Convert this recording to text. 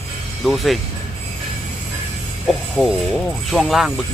ดูสิ โอ้โห ช่วงล่างบึก